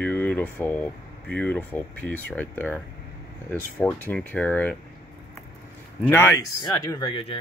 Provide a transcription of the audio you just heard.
Beautiful, beautiful piece right there. It is 14 karat. Nice! You're not doing very good, Jeremy.